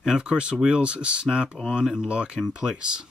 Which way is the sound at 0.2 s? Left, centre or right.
Right.